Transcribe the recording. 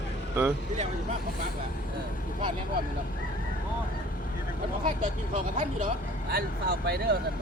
เออ ที่แรกมันจะมากเขาปักแหละ เออ ถูกพลาดแน่นอนอยู่แล้ว มันมาค่าจอดกินของกับท่านอยู่เหรอ อันเฝ้าไปเด้อสัน